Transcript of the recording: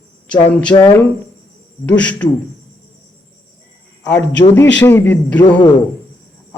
চঞ্চল, দুষ্টু। আর যদি সেই বিদ্রোহ।